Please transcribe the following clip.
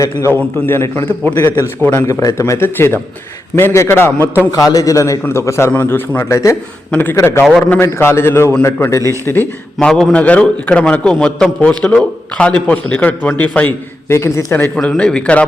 రకంగా ఉంటుంది అనేటువంటిది పూర్తిగా తెలుసుకోవడానికి ప్రయత్నం అయితే చేద్దాం. మెయిన్గా ఇక్కడ మొత్తం కాలేజీలు అనేటువంటిది ఒకసారి మనం చూసుకున్నట్లయితే మనకి ఇక్కడ గవర్నమెంట్ కాలేజీలో ఉన్నటువంటి లిస్ట్ ఇది. మహబూబ్ నగర్ ఇక్కడ మనకు మొత్తం పోస్టులు, ఖాళీ పోస్టులు ఇక్కడ 25 వేకెన్సీస్ అనేటువంటివి ఉన్నాయి.